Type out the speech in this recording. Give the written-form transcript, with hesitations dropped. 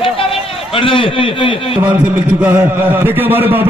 बैठ जाइए। से मिल चुका है। देखिए हमारे बाबा।